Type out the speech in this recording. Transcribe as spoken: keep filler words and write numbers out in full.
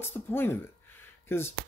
What's the point of it? 'Cause